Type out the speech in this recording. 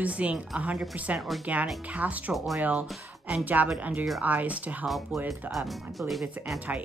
Using 100% organic castor oil and dab it under your eyes to help with, I believe it's anti.